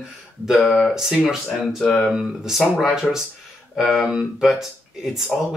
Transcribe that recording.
the singers and the songwriters, but it's always.